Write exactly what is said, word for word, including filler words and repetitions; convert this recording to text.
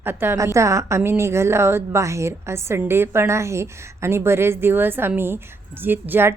आता आता आम्ही निघालो आहोत बाहेर. आज संडे पण आहे आणि बरेच दिवस आम्ही जी ज्या.